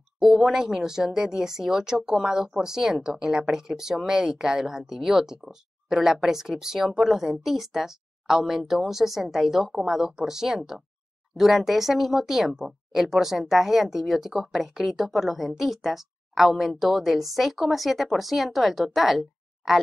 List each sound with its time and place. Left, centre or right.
0.2 s speech: centre